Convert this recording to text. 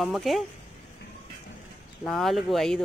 బొమ్మకి 4, 5.